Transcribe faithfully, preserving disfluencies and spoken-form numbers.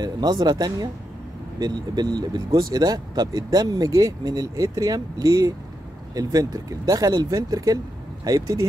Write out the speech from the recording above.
نظره تانية بال- بال- بالجزء ده. طب الدم جه من ال atrium لل ventricle، دخل ال ventricle، هيبتدي.